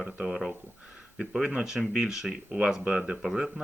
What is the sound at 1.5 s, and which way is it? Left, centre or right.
Speech, centre.